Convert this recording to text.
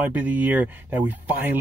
Might be the year that we finally